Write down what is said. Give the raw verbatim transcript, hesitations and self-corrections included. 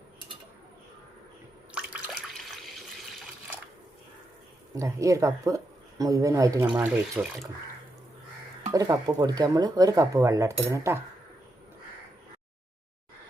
എന്താ ഈ ഒരു കപ്പ് മുഴുവനുമായിട്ട് നമ്മളത് ഒഴിച്ച് കൊടുത്തേക്കണം. ഒരു കപ്പ് പൊടിക്ക് നമ്മൾ ഒരു കപ്പ് വെള്ളം എടുത്തേക്കണം കേട്ടോ.